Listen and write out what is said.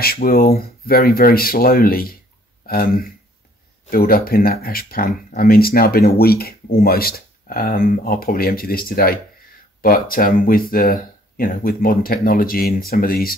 Ash will very, very slowly build up in that ashpan. I mean, it's now been a week almost. I'll probably empty this today, but with the, you know, with modern technology and some of these